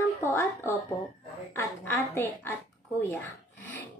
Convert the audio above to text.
Po at opo, at ate at kuya.